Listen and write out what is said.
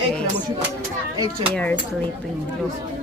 They are sleeping. Look.